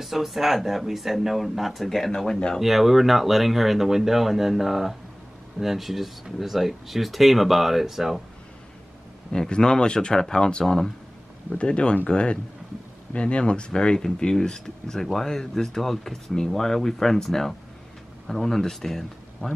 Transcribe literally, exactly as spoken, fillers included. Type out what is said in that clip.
So sad that we said no, not to get in the window. Yeah, we were not letting her in the window, and then, uh, and then she just was like, she was tame about it, so. Yeah, because normally she'll try to pounce on them, but they're doing good. Van Dam looks very confused. He's like, why is this dog kissing me? Why are we friends now? I don't understand. Why